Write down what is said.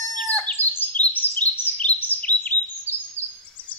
(no speech)